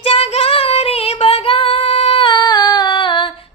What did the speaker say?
घरी बघा.